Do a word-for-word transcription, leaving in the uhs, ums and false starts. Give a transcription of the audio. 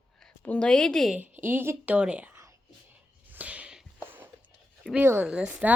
Bunda iyiydi. İyi gitti oraya. Bir.